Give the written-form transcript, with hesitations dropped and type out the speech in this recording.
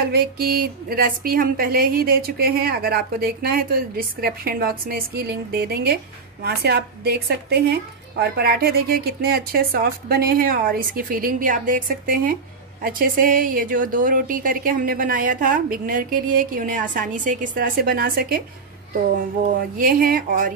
हलवे की रेसिपी हम पहले ही दे चुके हैं, अगर आपको देखना है तो डिस्क्रिप्शन बॉक्स में इसकी लिंक दे देंगे, वहाँ से आप देख सकते हैं। और पराठे देखिए कितने अच्छे सॉफ्ट बने हैं और इसकी फीलिंग भी आप देख सकते हैं अच्छे से। ये जो दो रोटी करके हमने बनाया था बिगनर के लिए कि उन्हें आसानी से किस तरह से बना सके, तो वो ये हैं। और।